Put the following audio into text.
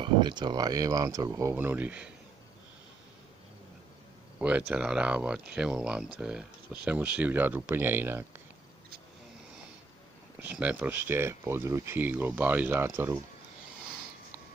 Je vám to k hovnu, když budete nadávat, čemu vám to je? To se musí udělat úplně jinak. Jsme prostě v područí globalizátorů.